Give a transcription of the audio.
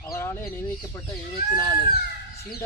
அவராலே நியமிக்கப்பட்ட 74 சீட.